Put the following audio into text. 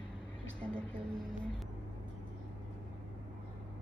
Është ende fillimi.